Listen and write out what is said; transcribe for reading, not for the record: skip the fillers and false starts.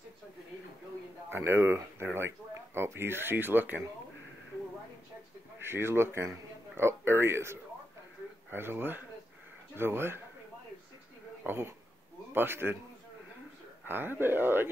I know they're like, oh, she's looking. She's looking. Oh, there he is. I said, what? I said, what? Oh, busted. Hi, Bill.